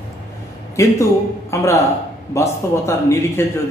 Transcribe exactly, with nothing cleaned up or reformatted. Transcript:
কিন্তু আমরা বাস্তবতার নিরিখে যদি